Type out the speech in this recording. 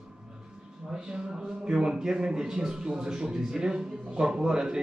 Pe un termen de 588 de zile, cu calcularea.